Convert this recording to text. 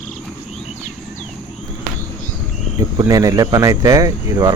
ఇప్పుడు నేను వెళ్ళే పని అయితే ఇది వరకు.